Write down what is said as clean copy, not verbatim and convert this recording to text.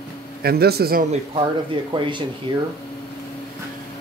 And this is only part of the equation here.